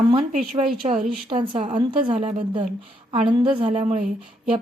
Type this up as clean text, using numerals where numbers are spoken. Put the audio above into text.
ब्राह्मण पेशवाईच्या अरिष्टाचा अंत झाल्याबद्दल आनंद झाल्यामुळे या.